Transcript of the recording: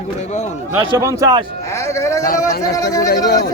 950।